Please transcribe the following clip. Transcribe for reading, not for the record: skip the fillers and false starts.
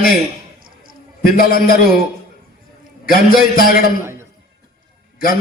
పిల్లలందరూ గంజాయి తాగడం.